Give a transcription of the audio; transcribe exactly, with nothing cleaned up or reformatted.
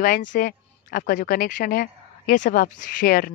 Divine से आपका जो कनेक्शन है, ये सब आप शेयर।